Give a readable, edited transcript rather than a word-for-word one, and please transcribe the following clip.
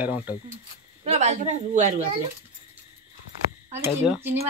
ଅଣ୍ଟାକୁ। ପୁରା ରୁଆ ରୁଆ ପୁରା। ଖାଇଦିଅ। ଚିନି।